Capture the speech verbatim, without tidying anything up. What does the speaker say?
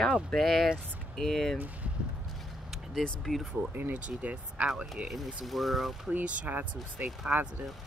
Y'all bask in this beautiful energy that's out here in this world. Please try to stay positive.